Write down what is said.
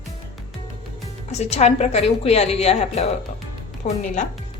असे छान प्रकारे उकळी आलेली आहे आपल्या फोडणीला.